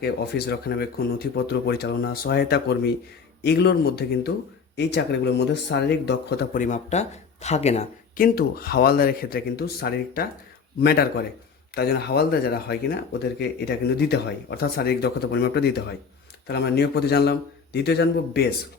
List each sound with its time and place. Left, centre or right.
0.0 s a man's voice: left